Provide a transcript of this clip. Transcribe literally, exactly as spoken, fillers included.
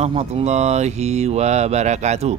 Warahmatullahi wabarakatuh.